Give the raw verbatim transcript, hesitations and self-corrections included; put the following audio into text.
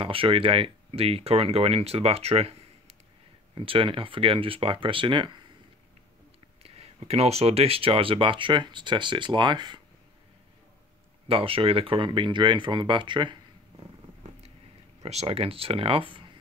That'll show you the, the current going into the battery, and turn it off again just by pressing it. We can also discharge the battery to test its life. That'll show you the current being drained from the battery. Press that again to turn it off.